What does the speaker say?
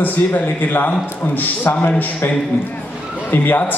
Das jeweilige Land und sammeln Spenden. Im Jahr